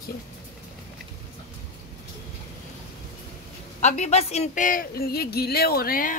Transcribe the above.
अभी बस इन पे ये गीले हो रहे हैं।